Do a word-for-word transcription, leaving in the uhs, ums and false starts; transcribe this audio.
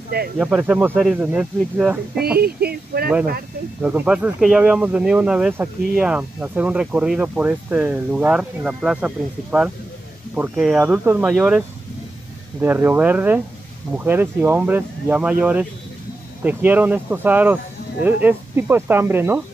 Ya parecemos series de Netflix, ¿verdad? Sí, puras Bueno, partes. Lo que pasa es que ya habíamos venido una vez aquí a hacer un recorrido por este lugar, en la plaza principal, porque adultos mayores de Río Verde, mujeres y hombres ya mayores, tejieron estos aros. Es, es tipo estambre, ¿no?